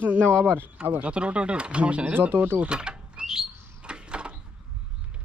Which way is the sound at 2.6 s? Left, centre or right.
Right.